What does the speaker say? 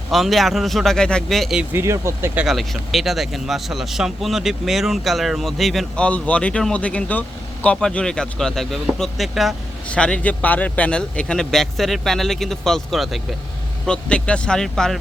Only 1800 টাকায় থাকবে এই ভিডিওর প্রত্যেকটা কালেকশন। এটা দেখেন মাশাআল্লাহ, সম্পূর্ণ ডিপ মেরুন কালারের মধ্যে, ইভেন অল বডিটার মধ্যে কিন্তু কপার জরির কাজ করা থাকবে এবং প্রত্যেকটা শাড়ির যে পাড়ের প্যানেল, এখানে ব্যাক সাইডের প্যানেলে কিন্তু ফলস করা থাকবে। প্রত্যেকটা শাড়ির পাড়ের।